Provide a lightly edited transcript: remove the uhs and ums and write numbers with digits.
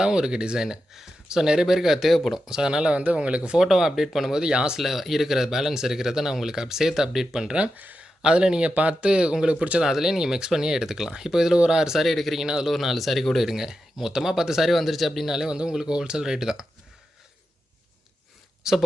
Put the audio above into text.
இருக்குது design. So நிறைய பேருக்கு அது தேவைப்படும். ஸோ அதனால் வந்து உங்களுக்கு ஃபோட்டோவை அப்டேட் பண்ணும்போது யாஸில் இருக்கிற பேலன்ஸ் இருக்கிறத நான் உங்களுக்கு சேர்த்து அப்டேட் பண்ணுறேன். அதில் நீங்கள் பார்த்து உங்களுக்கு பிடிச்சதை அதிலே நீங்கள் மிக்ஸ் பண்ணியே எடுத்துக்கலாம். இப்போ இதில் ஒரு 6 சாரி எடுக்கிறீங்கன்னா அதில் ஒரு 4 சாரி கூட எடுங்க. மொத்தமாக 10 சாரி வந்துருச்சு அப்படின்னாலே வந்து உங்களுக்கு ஹோல்சேல் ரேட்டு தான். ஸோ.